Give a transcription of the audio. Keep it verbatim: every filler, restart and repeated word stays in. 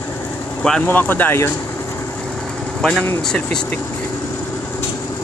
Kuhaan mo man ko dayon. Kuhaan ng selfie stick.